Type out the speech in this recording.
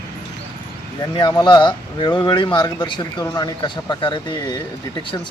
यांनी आम्हाला वेळोवेळी मार्गदर्शन करून आणि कशा प्रकारे ते डिटेक्शन.